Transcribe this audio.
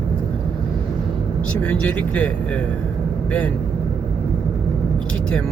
Şimdi öncelikle ben 2 Temmuz.